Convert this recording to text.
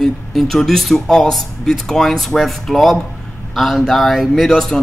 Introduced to us Bitcoin's Wealth Club, and I made us to